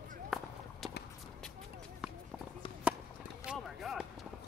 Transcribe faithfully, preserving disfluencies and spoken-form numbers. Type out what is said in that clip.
Oh my god.